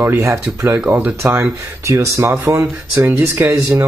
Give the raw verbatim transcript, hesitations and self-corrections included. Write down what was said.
You have to plug all the time to your smartphone. So in this case, you know,